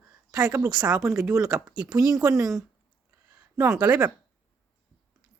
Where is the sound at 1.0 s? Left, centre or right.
Centre.